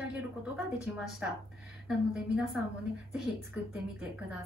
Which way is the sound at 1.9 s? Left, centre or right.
Centre.